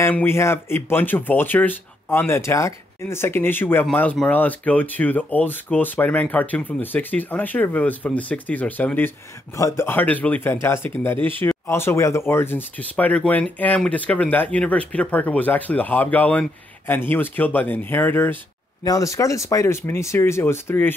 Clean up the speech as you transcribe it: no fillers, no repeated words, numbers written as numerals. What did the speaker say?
And we have a bunch of vultures on the attack. In the second issue, we have Miles Morales go to the old school Spider-Man cartoon from the 60s. I'm not sure if it was from the 60s or 70s, but the art is really fantastic in that issue. Also, we have the origins to Spider-Gwen, and we discovered in that universe, Peter Parker was actually the Hobgoblin, and he was killed by the Inheritors. Now, the Scarlet Spiders miniseries, it was 3 issues.